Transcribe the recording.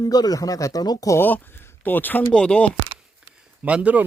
거를 하나 갖다 놓고 또 창고도 만들어.